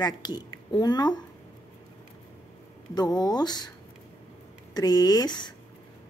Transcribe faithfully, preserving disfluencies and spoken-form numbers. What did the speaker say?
Aquí uno, dos, tres,